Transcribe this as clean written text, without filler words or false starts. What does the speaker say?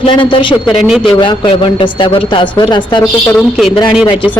नंतर शेतकऱ्यांनी देवळा कळवण रस्त्यावर तासभर रास्ता रोको करून केंद्र आणि राज्य.